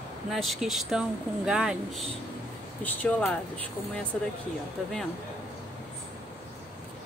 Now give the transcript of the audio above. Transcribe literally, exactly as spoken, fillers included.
Nas que estão com galhos estiolados, como essa daqui, ó, tá vendo?